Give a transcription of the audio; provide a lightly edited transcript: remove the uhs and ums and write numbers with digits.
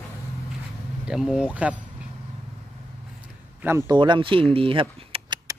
จมูกครับ ลำโตลำชิงดีครับ